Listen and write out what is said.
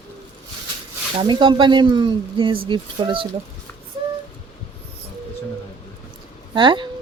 দামি কোম্পানির জিনিস গিফট করেছিল। হ্যাঁ।